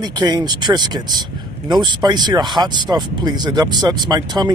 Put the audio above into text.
Canes, Triscuits. No spicy or hot stuff, please. It upsets my tummy.